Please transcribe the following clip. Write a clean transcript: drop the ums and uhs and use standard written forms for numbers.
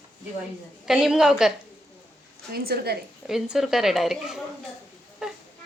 का निमगावकर? विंचूरकर. विंचूरकर आहे डायरेक्ट.